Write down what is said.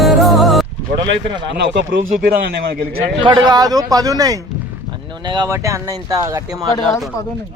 గొడవలు అవుతున్నా. అన్న, ఒక ప్రూఫ్ చూపిరా నన్ను ఏమైనా గెలిచిన. ఒక్కటి కాదు, 10 ఉన్నాయి. అన్ని ఉన్నాయి కాబట్టి అన్న ఇంత గట్టిగా మాట్లాడుతున్నాడు. 10 ఉన్నాయి.